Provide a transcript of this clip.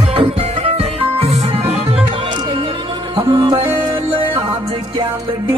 हम आज क्या लड़ी।